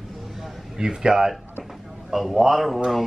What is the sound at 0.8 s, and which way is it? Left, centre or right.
Speech, centre.